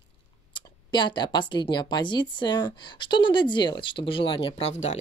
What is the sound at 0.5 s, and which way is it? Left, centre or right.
Speech, centre.